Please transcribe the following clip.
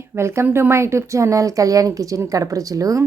Welcome to my YouTube channel Kalyani kitchen Kadapa రుచులు.